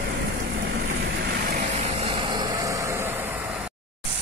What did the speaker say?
(no speech)